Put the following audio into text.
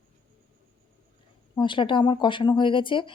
মশলাটা আমার কষানো হয়ে গেছে।